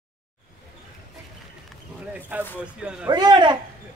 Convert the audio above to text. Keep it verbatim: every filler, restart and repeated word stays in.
ഒഴിയടെ.